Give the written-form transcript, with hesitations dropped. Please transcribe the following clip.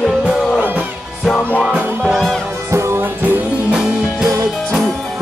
Love someone bad, so until you get to.